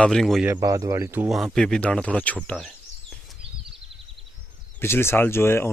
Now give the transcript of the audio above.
Flowering हुई है बाद वाली, तो वहाँ पे भी दाना थोड़ा छोटा है। पिछले साल जो है।